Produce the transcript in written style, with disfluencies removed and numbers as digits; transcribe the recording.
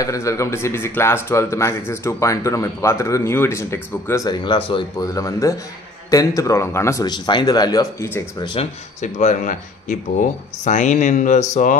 Friends, welcome to CBSE class 12th maths exercise 2.2. நம்ம இப்போ பார்த்துட்டு new edition text book, சரிங்களா? ஸோ இப்போ இதில் வந்து 10th ப்ராப்ளம்க்கான solution, find the value of each expression. So இப்போ பாருங்களேன், இப்போது சைன் இன்வர்ஸ்.